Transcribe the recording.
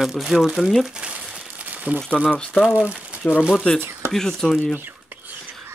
Сделает или нет, потому что она встала, все работает, пишется у нее.